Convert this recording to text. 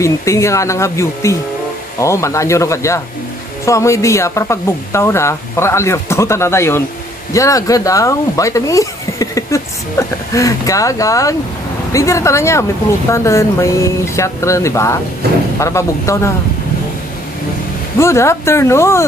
Maintain kang ana nga beauty. O, man-an nyo run kadya. So, amo ideya para pagbugtaw na, para alerto tana dayon. Dya na gid ang vitamins. Kag ang ready run tanan dya, may pulutan run, may shot run, di ba? Para pagbugtaw na. Good afternoon!